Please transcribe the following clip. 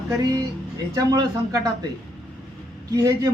वारकरी ह्याच्यामुळं संकटात आहे की हे जे.